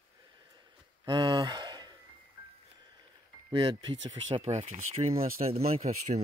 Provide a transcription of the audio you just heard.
We had pizza for supper after the stream last night. The Minecraft stream